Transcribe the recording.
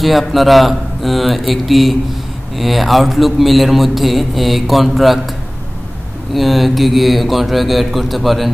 যে আপনারা একটি আউটলুক মেলের মধ্যে কন্ট্রাক্ট কে গিয়ে কন্ট্রাক্ট অ্যাড করতে পারেন।